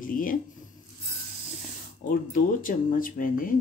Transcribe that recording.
ली है और 2 चम्मच मैंने।